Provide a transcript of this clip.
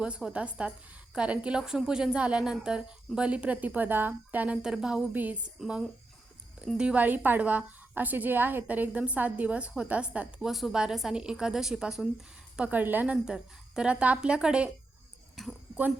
होत असतात. कारण की लक्ष्मीपूजन झाल्यानंतर बलिप्रतिपदा, त्यानंतर भाऊबीज, मग दिवाळी पाडवा असे जे आहे तर एकदम 7 दिवस होत असतात वसुबारस आणि एकादशीपासून पकडल्यानंतर. तर आता आपल्याकडे कोणत्या